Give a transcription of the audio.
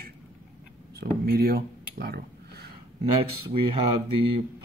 So medial, lateral. Next, we have the